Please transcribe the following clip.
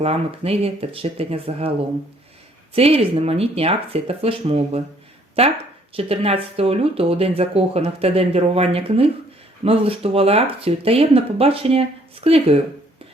Реклами книги та читання загалом. Це і різноманітні акції та флешмоби. Так, 14 лютого, у День закоханих та День дарування книг, ми влаштували акцію «Таємне побачення з книгою».